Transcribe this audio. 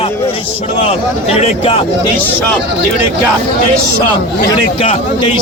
2300 টাকা, 2300, 2300, 2300, 2300, 2300।